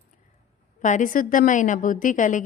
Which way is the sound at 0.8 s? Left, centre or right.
Left.